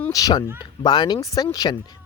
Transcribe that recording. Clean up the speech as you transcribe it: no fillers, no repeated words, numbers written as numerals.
Burning sensation.